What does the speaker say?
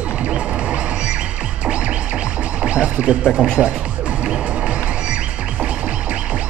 I have to get back on track.